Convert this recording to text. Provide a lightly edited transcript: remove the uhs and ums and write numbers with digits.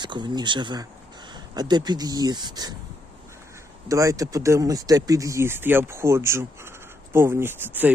В ній живе. А де під'їзд? Давайте подивимось, де під'їзд. Я обходжу повністю цей.